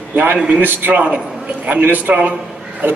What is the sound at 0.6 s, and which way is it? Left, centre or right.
A man's voice, right.